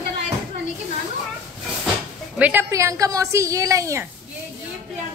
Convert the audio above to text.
बेटा प्रियंका मौसी ये लाई है। ये।